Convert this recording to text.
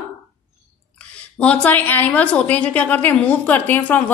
बहुत सारे एनिमल्स होते हैं जो क्या करते हैं, मूव करते हैं फ्रॉम।